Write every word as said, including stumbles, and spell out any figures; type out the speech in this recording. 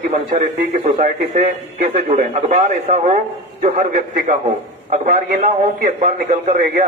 की मंशा रहती है कि सोसाइटी से कैसे जुड़े। अखबार ऐसा हो जो हर व्यक्ति का हो। अखबार ये ना हो कि अखबार निकल कर रह गया।